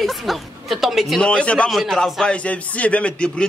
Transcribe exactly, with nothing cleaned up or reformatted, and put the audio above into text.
Ici, non. C'est ton métier. Non, c'est pas mon travail. Si je vais me débrouiller.